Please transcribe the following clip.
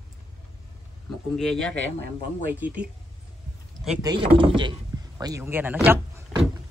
Một con ghe giá rẻ mà em vẫn quay chi tiết thiệt kỹ cho cô chú anh chị, bởi vì con ghe này nó chất.